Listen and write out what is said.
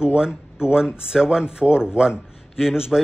2121741। ये यूनुस भाई।